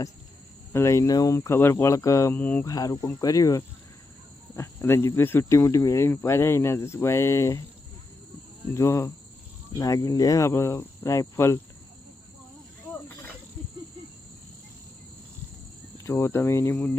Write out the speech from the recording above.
એટલે એને આમ ખબર પડે કે હું સારું કામ કર્યું. રંજીતભાઈ સુટ્ટી મુટ્ટી મેળવીને પડ્યા એના જસભાઈ જો નાગીને લે આપણે રાઇફલ. જો તમે એની મુંડી.